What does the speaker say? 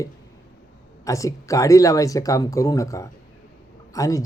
अशी काडी लावायचं काम करू नका. आणि.